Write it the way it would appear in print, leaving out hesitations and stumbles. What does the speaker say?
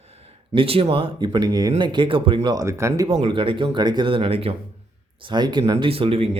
நிச்சயமாக இப்போ நீங்கள் என்ன கேட்க போகிறீங்களோ அது கண்டிப்பாக உங்களுக்கு கிடைக்கும், கிடைக்கிறது நினைக்கும். சாய்க்கு நன்றி சொல்லுவீங்க.